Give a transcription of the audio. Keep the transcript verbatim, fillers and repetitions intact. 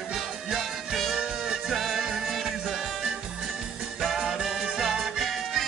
Ja, je t'aime, Lisa. Darum sag ich.